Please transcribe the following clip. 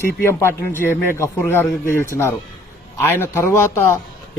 CPM party నుంచి MA Gafoor గారు గెలిచినారు. ఆయన తర్వాత.